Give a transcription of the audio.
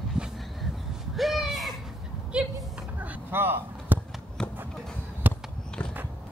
자.